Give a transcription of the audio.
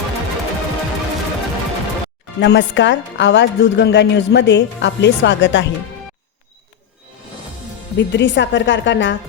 नमस्कार, आवाज दूधगंगा न्यूजमध्ये आपले स्वागत आहे. बिद्री साखर कारखाना.